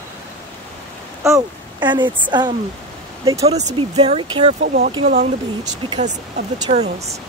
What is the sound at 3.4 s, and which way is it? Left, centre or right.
Speech, right.